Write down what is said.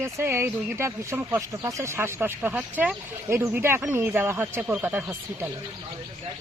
এই রুগীটা ভীষণ কষ্ট পাচ্ছে, শ্বাসকষ্ট হচ্ছে। এই রুগীটা এখন নিয়ে যাওয়া হচ্ছে কলকাতার হসপিটালে।